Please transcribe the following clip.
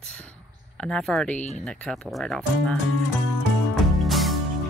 And I've already eaten a couple right off of mine.